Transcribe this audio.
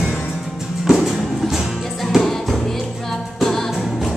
Yes, I had to hit rock bottom.